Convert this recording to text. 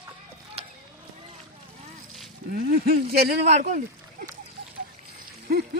చెల్లిని వాడుకోండి.